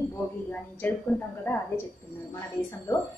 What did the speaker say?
భోగి కానీ జరుపుకుంటాం కదా, అదే చెప్తున్నారు. మన దేశంలో.